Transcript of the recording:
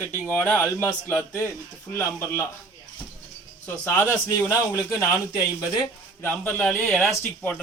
செட்டிங்கோட Almas cloth with full umbrella. So சாதா ஸ்லீவ்னா உங்களுக்கு 450. இது அம்பர்லாலேயே எலாஸ்டிக் போட்ட.